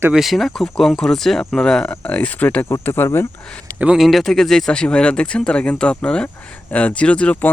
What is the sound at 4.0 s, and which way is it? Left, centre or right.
Speech, centre.